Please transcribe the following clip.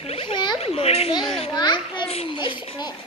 Hamburger. What is